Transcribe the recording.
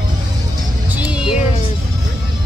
Cheers!